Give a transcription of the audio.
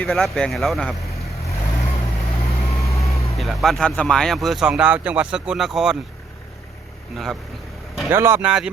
เวลาแปลงให้เรานะครับ นี่แหละบ้านทันสมัยอำเภอสองดาวจังหวัดสกลนคร นะครับ เดี๋ยวรอบหน้าที่